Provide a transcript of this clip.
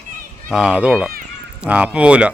ആ, അത് കൊള്ളാം. ആ, അപ്പോൾ പോവില്ല.